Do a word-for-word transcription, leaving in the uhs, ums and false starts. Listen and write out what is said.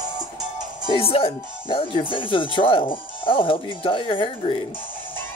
Hey son, now that you're finished with the trial, I'll help you dye your hair green.